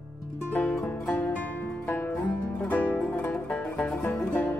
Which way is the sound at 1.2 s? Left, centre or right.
Left.